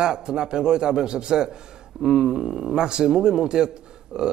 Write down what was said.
Të na pengojë ta bëjmë, sepse maksimumi mund të jetë.